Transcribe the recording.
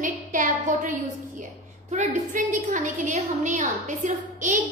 हमने tap water use किया है। थोड़ा डिफरेंट दिखाने के लिए हमने यहाँ पे सिर्फ एक।